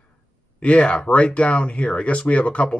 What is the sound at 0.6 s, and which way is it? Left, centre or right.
Speech, left.